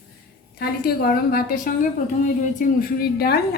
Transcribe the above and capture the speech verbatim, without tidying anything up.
থালিতে গরম ভাতের সঙ্গে প্রথমে রয়েছে মুসুরির ডাল।